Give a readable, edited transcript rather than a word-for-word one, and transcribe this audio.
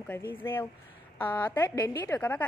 Cái video Tết đến đít rồi các bác ạ.